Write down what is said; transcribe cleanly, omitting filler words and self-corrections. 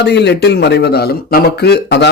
8இல் மறைவதாலும் நமக்கு, அதாவது